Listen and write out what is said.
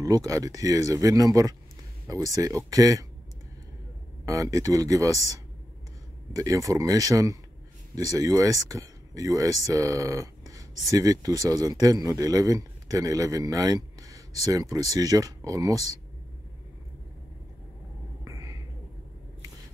Look at it. Here is a VIN number. I will say okay, and it will give us the information. This is a US Civic 2010, not 11, 10, 11, 9, same procedure almost.